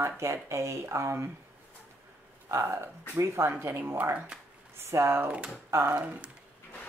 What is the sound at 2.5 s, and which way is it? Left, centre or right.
Speech, right.